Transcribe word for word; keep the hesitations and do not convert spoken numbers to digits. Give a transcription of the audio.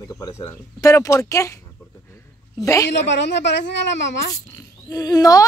Tiene que parecer a mí. ¿Pero por qué? ¿Ve? Y los varones se parecen a la mamá. No.